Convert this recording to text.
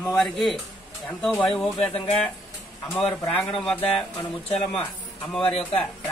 అమ్మవారికి ఎంతో వైభవపేతంగా అమ్మవారి ప్రాంగణం వద్ద మన ముత్యాలమ్మ అమ్మవారి యొక్క.